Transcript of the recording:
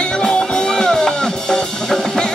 Keep on moving.